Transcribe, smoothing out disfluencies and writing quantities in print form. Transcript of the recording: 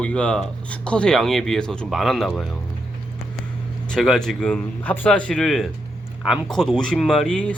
여기가 수컷의 양에 비해서 좀 많았나 봐요. 제가 지금 합사시를 암컷 50마리,